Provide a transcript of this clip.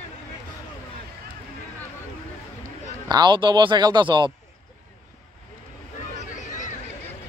আহত অবস্থায় খেলতাছ।